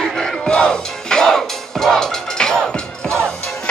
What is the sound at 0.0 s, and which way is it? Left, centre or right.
Music, centre.